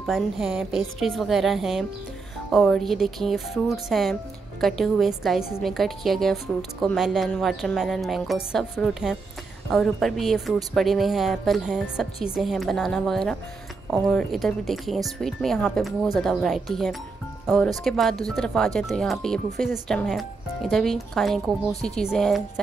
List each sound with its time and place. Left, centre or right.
0.0 s speech: centre